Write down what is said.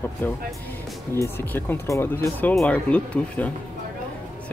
Papel. E esse aqui é controlado via celular, Bluetooth, ó.